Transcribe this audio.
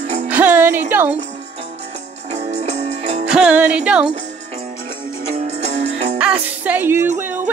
Honey, don't. Honey, don't. I say you will.